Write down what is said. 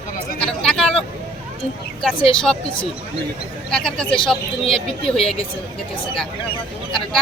কারণ টাকার কাছে সব কিছু, টাকার কাছে সব দুনিয়া বিক্রি হয়ে গেছে গা। কারণ।